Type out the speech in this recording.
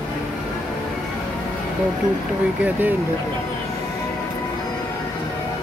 Tô tu tui geh dê ndơ.